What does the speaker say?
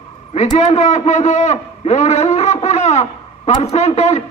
ವಿಜಯೇಂದ್ರ ಆಗ್ಬೋದು, ಇವರೆಲ್ಲರೂ ಕೂಡ ಪರ್ಸೆಂಟೇಜ್.